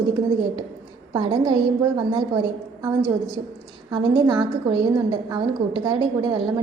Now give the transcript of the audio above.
ചോദിക്കുന്നത് കേട്ടു. പടം കഴിയുമ്പോൾ വന്നാൽ പോരെ? അവൻ ചോദിച്ചു. അവന്റെ നാക്ക് കുഴയുന്നുണ്ട്. അവൻ കൂട്ടുകാരുടെ കൂടെ.